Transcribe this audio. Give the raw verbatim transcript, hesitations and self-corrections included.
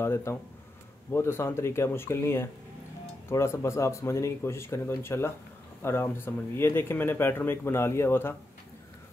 देता हूँ। बहुत आसान तरीका है, मुश्किल नहीं है। थोड़ा सा बस आप समझने की कोशिश करें तो इंशाल्लाह आराम से समझ। ये देखें, मैंने पैटर्न एक बना लिया हुआ था।